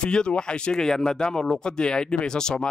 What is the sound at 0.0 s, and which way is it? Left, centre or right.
A man's voice, centre.